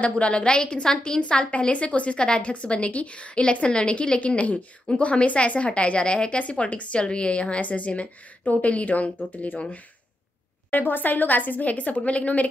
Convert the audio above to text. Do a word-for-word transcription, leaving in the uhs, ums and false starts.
बुरा लग रहा है। एक इंसान तीन साल पहले से कोशिश कर रहा है अध्यक्ष बनने की, इलेक्शन लड़ने की, लेकिन नहीं, उनको हमेशा ऐसे हटाया जा रहा है। कैसी पॉलिटिक्स चल रही है यहाँ एसएसजे में? Totally wrong, totally wrong. बहुत सारे लोग आशीष भैया के सपोर्ट में, लेकिन वो मेरे।